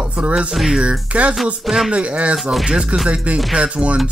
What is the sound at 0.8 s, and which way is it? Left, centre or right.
Speech, right.